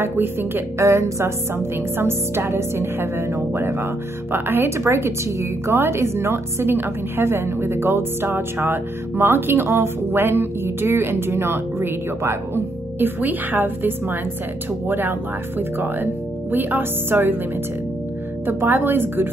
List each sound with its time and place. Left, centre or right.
0.0 s speech: right
0.7 s music: right
2.0 s speech: right
13.0 s speech: right
18.5 s speech: right